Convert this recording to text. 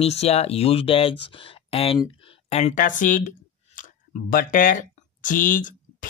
Used as an antacid, butter, cheese.